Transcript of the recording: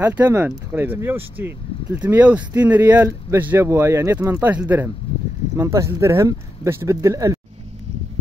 شحال الثمن تقريبا؟ 360. 360 ريال باش جابوها، يعني 18 درهم. 18 درهم باش تبدل 1000.